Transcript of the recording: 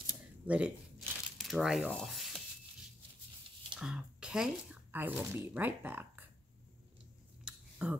Let it dry off. Okay, I will be right back.